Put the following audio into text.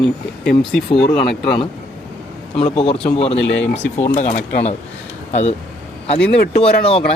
MC4 കണക്ടറാണ്. നമ്മളിപ്പോൾ കുറച്ച് മുമ്പ് പറഞ്ഞില്ലേ, MC4-ന്റെ കണക്ടറാണത്. അതിൽ നിന്ന് വിട്ടുപോരാണ് നോക്കണേ.